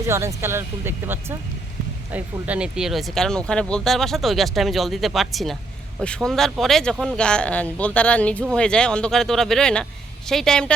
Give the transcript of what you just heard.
যে অরেঞ্জ কালারের ফুল দেখতে পাচ্ছ, ওই ফুলটা নেতিয়ে রয়েছে, কারণ ওখানে বলতার বাসা তো, ওই গাছটা আমি জল দিতে পারছি না। ওই সন্ধ্যার পরে যখন বলতারা নিঝুম হয়ে যায়, অন্ধকারে তো ওরা বেরোয় না, সেই টাইমটা।